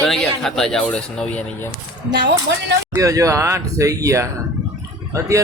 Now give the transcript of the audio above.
તને ક્યાં ખાતા જ આવડે છે નવિયાની જેમ? ના હો, મને. અત્યારે જો 8 થઈ ગયા અત્યારે.